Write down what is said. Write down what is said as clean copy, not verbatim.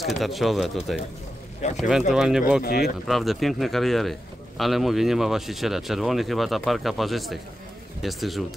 Tarczowe tutaj. Ewentualnie boki. Naprawdę piękne kariery. Ale mówię, nie ma właściciela. Czerwony chyba ta parka parzystych jest tych żółtych.